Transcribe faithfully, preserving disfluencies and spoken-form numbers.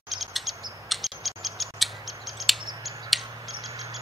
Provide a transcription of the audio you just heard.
(no speech)